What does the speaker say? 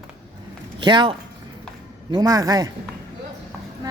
แค้ว หนูมาใคร